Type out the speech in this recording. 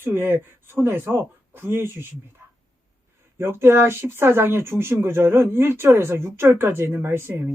손에서 구해 주십니다. 역대하 14장의 중심 구절은 1절에서 6절까지 있는 말씀입니다.